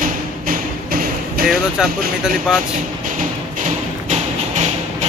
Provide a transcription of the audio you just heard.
এই হলো চাঁদপুর মিতালি 5।